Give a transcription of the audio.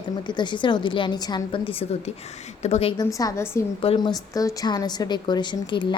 तर मग ती तशीच राहू दिली आणि छान पण दिसत होती. तर बघा, एकदम साधं सिम्पल मस्त छान असं डेकोरेशन केलेलं.